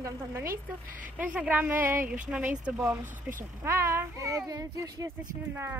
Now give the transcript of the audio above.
Tam na miejscu, więc nagramy już na miejscu, bo my się śpieszymy. Pa! Więc już jesteśmy na